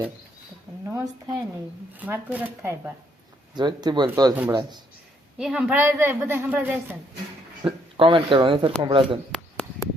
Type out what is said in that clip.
નો જ થાય ને, મારકુર જ થાય બા. જોરથી બોલ તો જ સંભળાય. એ સંભળાય જાય, બધા સંભળાઈ જાય છે ને. કોમેન્ટ કરો, નહીં સરખું સંભળાતો.